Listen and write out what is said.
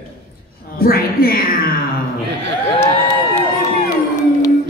Right now.